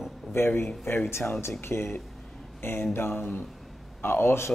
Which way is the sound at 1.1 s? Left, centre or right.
Left.